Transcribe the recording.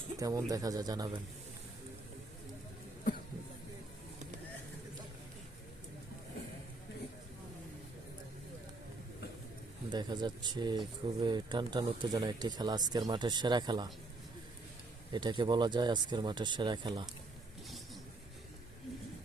কেমন দেখা যায় জানাবেন। দেখা যাচ্ছে খুবই টান টান উত্তেজনা একটি খেলা, আজকের মাঠের সেরা খেলা, এটাকে বলা যায় আজকের মাঠের সেরা খেলা।